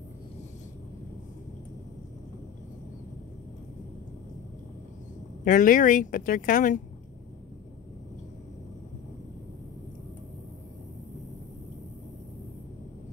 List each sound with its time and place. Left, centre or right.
5.4 s speech: left